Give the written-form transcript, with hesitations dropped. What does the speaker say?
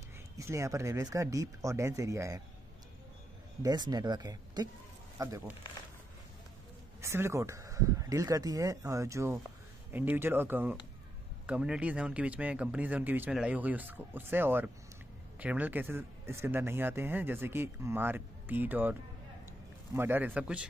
इसलिए यहाँ पर रेलवेज़ का डीप और डेंस एरिया है, डेंस नेटवर्क है, ठीक। अब देखो, civil court deal करती है जो इंडिविजुअल और कम्युनिटीज़ हैं उनके बीच में, कंपनीज हैं उनके बीच में लड़ाई हो गई उससे, और क्रिमिनल केसेस इसके अंदर नहीं आते हैं, जैसे कि मार पीट और मर्डर, ये सब कुछ।